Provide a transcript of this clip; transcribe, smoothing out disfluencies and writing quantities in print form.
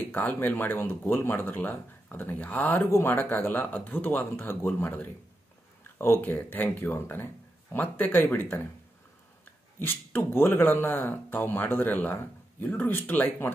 ಕಾಲ್ ಮೇಲೆ ಮಾಡಿ ಒಂದು ಗೋಲ್ ಮಾಡಿದ್ರಲ್ಲ, ಅದನ್ನು ಯಾರಿಗೂ ಮಾಡೋಕ್ಕಾಗಲ್ಲ, ಅದ್ಭುತವಾದಂತಹ ಗೋಲ್ ಮಾಡಿದ್ರಿ, okay thank you ಅಂತಾನೆ. ಮತ್ತೆ ಕೈ ಬಿಡಿತಾನೆ. ಇಷ್ಟು ಗೋಲ್ಗಳನ್ನು ತಾವು ಮಾಡಿದ್ರೆಲ್ಲ, ಎಲ್ಲರೂ ಇಷ್ಟು ಲೈಕ್ ಮಾಡ್ತಾರೆ.